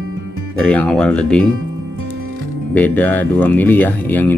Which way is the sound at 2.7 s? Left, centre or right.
Centre.